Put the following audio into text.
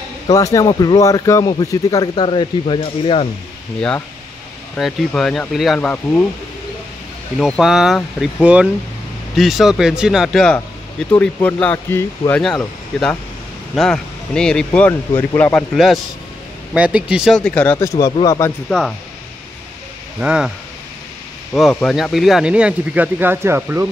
Kelasnya mobil keluarga, mobil city car, kita ready banyak pilihan. Ini ya. Ready banyak pilihan Pak Bu. Innova, Reborn, diesel, bensin ada. Itu Reborn lagi banyak loh kita. Nah, ini Reborn 2018, Matic diesel 328 juta. Nah, wah banyak pilihan. Ini yang di 33 aja, belum.